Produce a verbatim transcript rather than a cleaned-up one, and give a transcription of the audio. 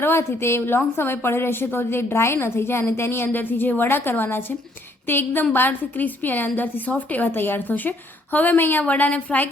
કરવાથી તે લોંગ સમય પડી રહેશે તો તે ડ્રાય ન થઈ જાય અને તેની અંદરથી જે વડા કરવાના છે તે એકદમ બહારથી ક્રિસ્પી અને અંદરથી સોફ્ટ એવા તૈયાર થશે. હવે મેં અહીંયા વડાને ફ્રાય.